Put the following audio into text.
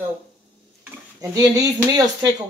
And then these meals take a